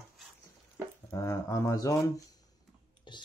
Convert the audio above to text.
Amazon.